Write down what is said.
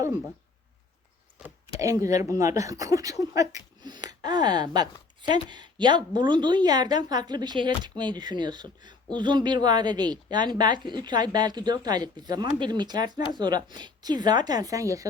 Mı? En güzeli bunlardan kurtulmak. Aa, bak sen ya bulunduğun yerden farklı bir şehre çıkmayı düşünüyorsun. Uzun bir vade değil. Yani belki 3 ay, belki 4 aylık bir zaman dilimi içerisinden sonra ki zaten sen yaşadığın